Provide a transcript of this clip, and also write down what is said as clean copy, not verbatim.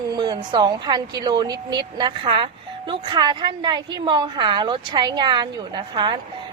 12,000 กิโลนิดๆนะคะ ลูกค้าท่านใดที่มองหารถใช้งานอยู่นะคะ